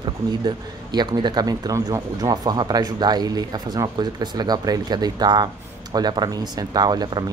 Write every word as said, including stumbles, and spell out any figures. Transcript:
Pra comida, e a comida acaba entrando de uma, de uma forma pra ajudar ele a fazer uma coisa que vai ser legal pra ele, que é deitar, olhar pra mim, sentar, olhar pra mim.